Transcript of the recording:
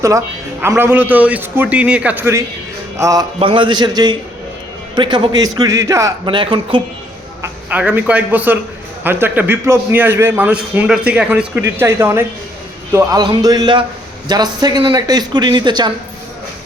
তোলা। আমরা মূলত স্কুটি নিয়ে কাজ করি। বাংলাদেশের যেই প্রেক্ষাপটে স্কুটিটা মানে এখন খুব আগামী কয়েক বছর হয়তো একটা বিপ্লব নিয়ে আসবে। মানুষ হুন্ডার থেকে এখন স্কুটির চাহিদা অনেক। তো আলহামদুলিল্লাহ, যারা সেকেন্ড হ্যান্ড একটা স্কুটি নিতে চান।